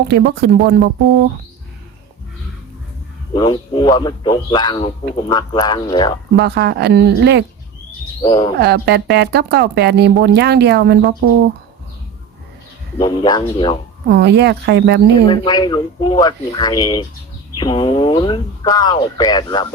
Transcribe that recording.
นี่บ่ขึ้นบนบ่ปู่ หลวงปู่ว่ามันตกลางหลวงปู่ก็มักลางแล้ว บ่ค่ะ อันเลข เออ 88กับ98นี่บนอย่างเดียวแมันบ่ปู่ บนอย่างเดียว อ๋อแยกใครแบบนี้ ไม่หลวงปู่ว่าที่ให้098ละ